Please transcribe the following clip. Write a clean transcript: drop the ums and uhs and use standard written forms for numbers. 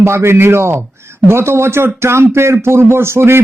ভাবে নীরব। গত বছর ট্রাম্পের পূর্বসূরি।